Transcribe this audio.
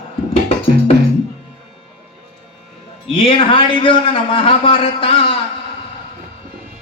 ಏನ್ ಹಾಡಿದೆವು ನನ್ನ ಮಹಾಭಾರತ.